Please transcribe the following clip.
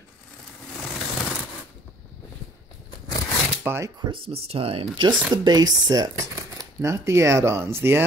By Christmas time. Just the base set, not the add-ons. The